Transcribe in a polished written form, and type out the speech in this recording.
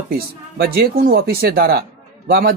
Office বা যে কোনো অফিসের দ্বারা বা আমাদের।